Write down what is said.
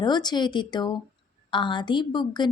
మరో చేతితో ఆది బుగ్గని.